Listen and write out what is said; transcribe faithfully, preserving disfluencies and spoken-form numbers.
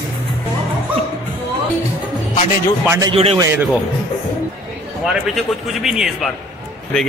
पांडे जुड़ पांडे जुड़े हुए हैं, ये देखो हमारे पीछे कुछ कुछ भी नहीं है इस बार। देखिए।